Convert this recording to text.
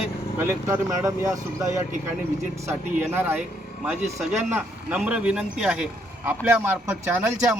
Collector madam या सुद्धा या ठिकाणी व्हिजिटसाठी येणार आहे. माझी सगळ्यांना नम्र विनंती आहे, आपल्यामार्फत चॅनलच्या.